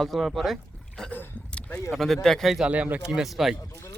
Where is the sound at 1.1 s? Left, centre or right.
Left.